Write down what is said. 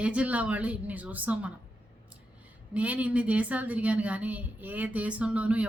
ఏ జిల్లా వాళ్ళు ఇన్ని చూస్తాం మనం. నేను ఇన్ని దేశాలు తిరిగాను కానీ ఏ దేశంలోనూ.